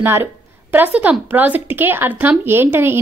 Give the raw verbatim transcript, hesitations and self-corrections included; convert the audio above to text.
ప్రస్తుతం ప్రాజెక్ట్ కే అర్థం ఏంటనే.